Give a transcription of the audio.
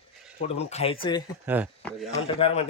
पोट भरून खायचंय. अंधकार.